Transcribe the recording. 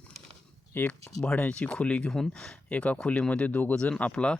एक भाड्याची खोली घेऊन एका खोलीमध्ये दोघंजण आपला.